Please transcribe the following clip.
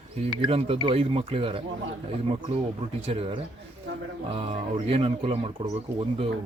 ಈಗಿರೋಂಥದ್ದು ಐದು ಮಕ್ಕಳಿದ್ದಾರೆ. ಐದು ಮಕ್ಕಳು, ಒಬ್ಬರು ಟೀಚರ್ ಇದ್ದಾರೆ. ಅವ್ರಿಗೇನು ಅನುಕೂಲ ಮಾಡಿಕೊಡ್ಬೇಕು ಒಂದು.